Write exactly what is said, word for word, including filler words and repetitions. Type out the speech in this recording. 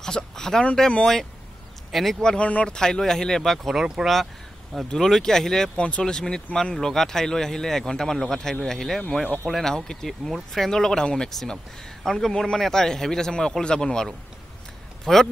সাধাৰণতে মই এনেকুৱা ধৰণৰ ঠাইলৈ আহিলে বা ঘৰৰ পৰা দূৰলৈকে আহিলে, পঞ্চল্লিছ মিনিটমান লগা ঠাইলৈ আহিলে, এঘণ্টামান লগা ঠাইলৈ আহিলে মই অকলে নাহোঁ, কেতিয়া মোৰ ফ্ৰেণ্ডৰ লগত আহোঁ মেক্সিমাম। কাৰণ কি মোৰ মানে এটা হেবিট আছে, মই অকলে যাব নোৱাৰোঁ, ভয়ত।